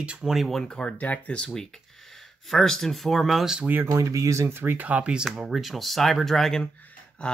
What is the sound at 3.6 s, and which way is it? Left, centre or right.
Speech, right.